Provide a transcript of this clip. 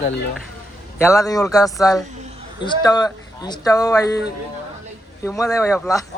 याला तुम्ही ओळखत असाल, इंस्टा भाई फेमस आहे भाई आपला.